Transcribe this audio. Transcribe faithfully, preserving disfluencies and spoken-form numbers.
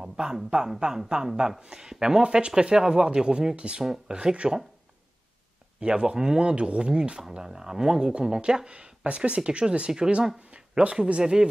Bam, bam, bam, bam, bam. Ben moi, en fait, je préfère avoir des revenus qui sont récurrents et avoir moins de revenus, enfin, un moins gros compte bancaire, parce que c'est quelque chose de sécurisant. Lorsque vous avez